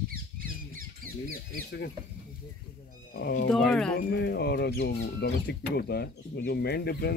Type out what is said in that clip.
एक second. Wild boar में और जो डोमेस्टिक पिग होता है उसमें जो मेन डिफरेंस।